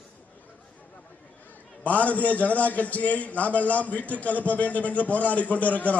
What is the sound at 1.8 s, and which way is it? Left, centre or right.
A man's voice, left.